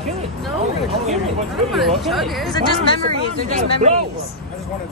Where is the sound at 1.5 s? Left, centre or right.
Centre.